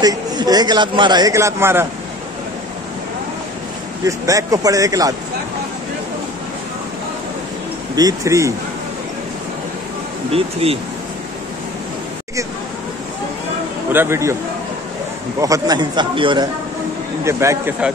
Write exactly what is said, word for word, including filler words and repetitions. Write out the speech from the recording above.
एक लात मारा, एक लात मारा, इस बैग को पड़े एक लात। B three B three पूरा वीडियो। बहुत ना इंसाफी हो रहा है इनके बैग के साथ।